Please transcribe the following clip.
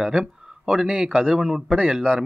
உடனே கதிரவன் உட்பட எல்லாருமே.